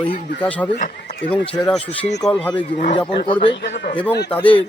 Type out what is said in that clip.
দৈহিক বিকাশ হবে এবং ছেলেরা সুশৃঙ্খলভাবে জীবনযাপন করবে এবং তাদের।